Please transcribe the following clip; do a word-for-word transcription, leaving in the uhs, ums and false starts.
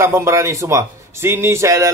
Pemberani semua. Sini saya ada.